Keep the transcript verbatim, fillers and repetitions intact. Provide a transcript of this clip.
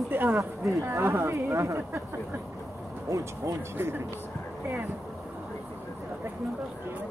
Ah, vi. Aham, aham. Onde? Onde? Quero. Até que não tá frio, né?